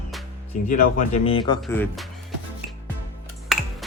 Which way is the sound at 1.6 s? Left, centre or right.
Centre.